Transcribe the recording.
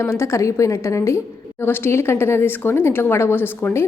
అంతా కరిగిపోయినట్టేనండి. ఒక steel container తీసుకొని దీంట్లో వడబోసేసుకోండి.